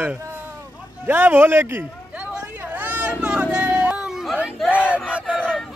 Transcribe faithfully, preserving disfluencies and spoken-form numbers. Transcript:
जय भोले की।